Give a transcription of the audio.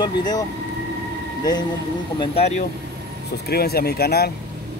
El video, dejen un comentario, suscríbanse a mi canal.